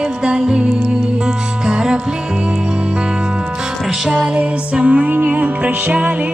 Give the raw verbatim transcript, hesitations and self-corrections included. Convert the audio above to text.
Вдали корабли прощались, а мы не прощались.